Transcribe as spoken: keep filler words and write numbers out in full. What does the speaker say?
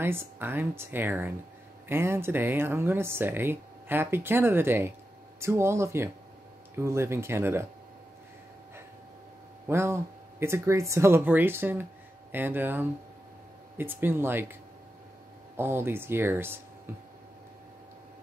Guys, I'm Taryn, and today I'm gonna say Happy Canada Day to all of you who live in Canada. Well, it's a great celebration, and um, it's been like all these years.